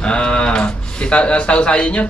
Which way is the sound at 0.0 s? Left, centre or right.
Left.